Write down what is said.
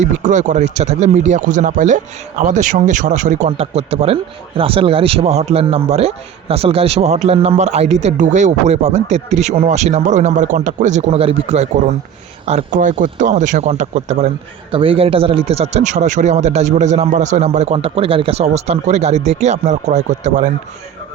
বিক্রয় করার ইচ্ছা থাকলে মিডিয়া খুঁজে না পাইলে আমাদের সঙ্গে সরাসরি কন্ট্যাক্ট করতে পারেন রাসেল গাড়ি সেবা হটলাইন নাম্বারে। রাসেল গাড়ি সেবা হটলাইন নাম্বার আইডিতে ঢুকেই উপরে পাবেন 3379 নাম্বার, ওই নাম্বারে কন্ট্যাক্ট করে যে কোনো গাড়ি বিক্রয় করুন। আর ক্রয় করতেও আমাদের সঙ্গে কন্ট্যাক্ট করতে পারেন। তবে এই গাড়িটা যারা নিতে চাচ্ছেন সরাসরি আমাদের ড্যাশবোর্ডে যে নাম্বার আছে ওই নাম্বারে কন্ট্যাক্ট করে গাড়ির কাছে অবস্থান করে গাড়ি দেখে আপনারা ক্রয় করতে পারেন।